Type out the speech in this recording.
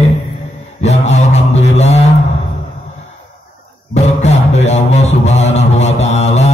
Yang alhamdulillah berkah dari Allah Subhanahu wa Ta'ala.